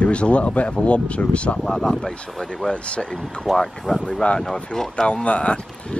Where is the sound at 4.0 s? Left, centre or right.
Left.